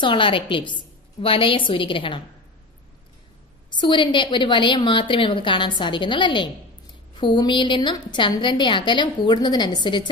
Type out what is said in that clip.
Solar Eclipse, വലയ സൂര്യഗ്രഹണം. സൂര്യന്റെ ഒരു വലയം മാത്രമേ നമുക്ക് കാണാൻ സാധിക്കുന്നുള്ളൂ അല്ലേ? ഭൂമിയിൽ നിന്നും ചന്ദ്രന്റെ അകലം കൂടുന്നതിനനുസരിച്ച്.